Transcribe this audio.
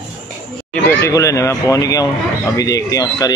ये बेटे को लेने मैं पहुंच गया हूँ, अभी देखते हैं उसका।